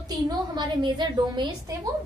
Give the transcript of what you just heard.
तीनों हमारे major domains थे वो।